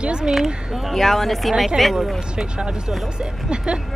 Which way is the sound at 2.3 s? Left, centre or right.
Right.